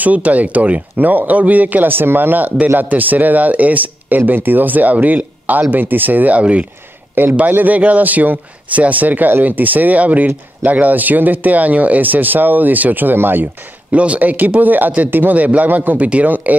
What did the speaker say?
Su trayectoria. No olvide que la semana de la tercera edad es el 22 de abril al 26 de abril. El baile de graduación se acerca el 26 de abril. La graduación de este año es el sábado 18 de mayo. Los equipos de atletismo de Blackman compitieron.